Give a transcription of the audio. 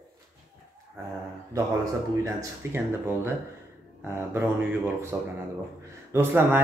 Xudo xohlasa, bu uydan chiqdik, endi bo'ldi. Birovni uyi bo'lib hisoblanadi bu. Do'stlar.